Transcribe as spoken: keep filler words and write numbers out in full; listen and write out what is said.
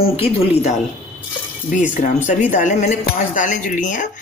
मूंग की धुली दाल बीस ग्राम। सभी दालें मैंने पांच दालें जो ली हैं।